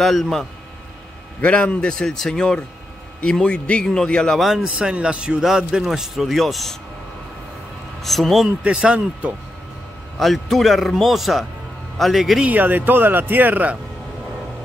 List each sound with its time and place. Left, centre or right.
0.0 s a man's voice: centre
1.4 s a man's voice: centre
4.4 s a man's voice: centre
4.6 s a man's voice: centre
8.0 s a man's voice: centre
8.5 s a man's voice: centre
10.1 s a man's voice: centre
12.4 s speech: right